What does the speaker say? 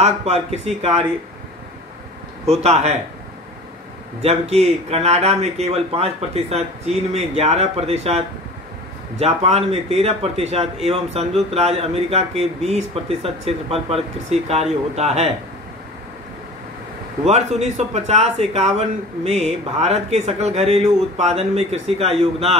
पर कृषि कार्य होता है, जबकि कनाडा में केवल 5%, चीन में 11%, जापान में 13% एवं संयुक्त राज्य अमेरिका के 20% क्षेत्रफल पर कृषि कार्य होता है। वर्ष 1950-51 में भारत के सकल घरेलू उत्पादन में कृषि का योगदान।